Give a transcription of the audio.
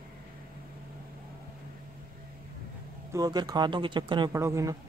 तो अगर खादों के चक्कर में पड़ोगे ना।